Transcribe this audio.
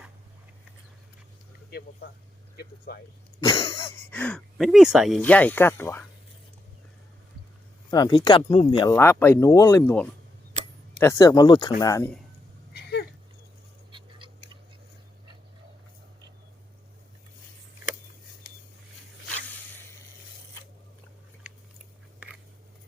เก็บหมดปะเก็บทุกสาย ไม่มีสายใหญ่ๆกัดว่ะ ตอนพี่กัดมุมเนี่ยลากไปโน้นเลยโน้น แต่เสือกมาหลุดข้างหน้านี่